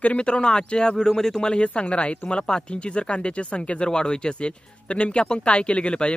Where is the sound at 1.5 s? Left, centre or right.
Left.